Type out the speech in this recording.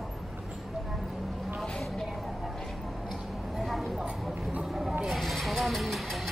เพราะว่ามันมี